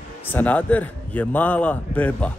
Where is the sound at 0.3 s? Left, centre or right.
Centre.